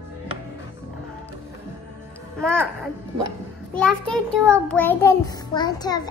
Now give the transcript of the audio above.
Mom. What? We have to do a braid in front of